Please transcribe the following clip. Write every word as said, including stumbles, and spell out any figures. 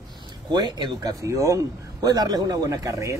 Fue educación, fue darles una buena carrera.